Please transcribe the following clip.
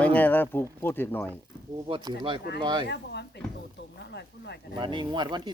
ง่ายๆแล้วผู้ถือหน่อย ผู้บ่ถือร้อยคูณร้อย แล้วเพราะว่ามันเป็นโตตรงเนาะร้อยคูณร้อยก็ได้ บัดนี้งวดวันที่